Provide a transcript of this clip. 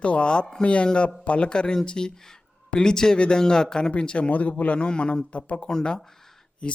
ఆత్మీయంగా పలకరించి పిలిచే విధంగా కనిపించే మోదుగ పూలను మనం తప్పకుండా ఈ.